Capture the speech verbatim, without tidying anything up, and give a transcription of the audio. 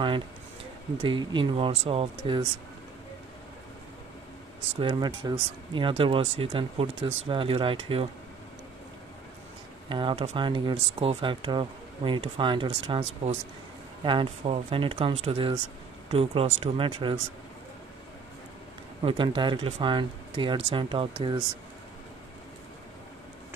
Find the inverse of this square matrix. In other words, you can put this value right here, and after finding its cofactor, we need to find its transpose. And for when it comes to this two cross two matrix, we can directly find the adjoint of this.